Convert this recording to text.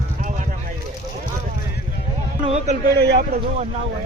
વકલ પડ્યો એ આપણે જોવા ના હોય.